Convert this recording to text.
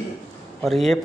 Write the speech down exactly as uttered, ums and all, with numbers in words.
और ये।